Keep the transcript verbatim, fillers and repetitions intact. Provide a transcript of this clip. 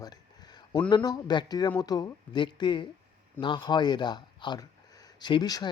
অন্যান্য ব্যাকটেরিয়ার মতো দেখতে না হয় এরা, আর সেই বিষয়ে।